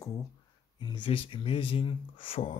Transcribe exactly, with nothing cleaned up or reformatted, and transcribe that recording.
In this amazing fall.